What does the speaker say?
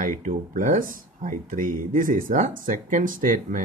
I2 plus I3. This is the second statement.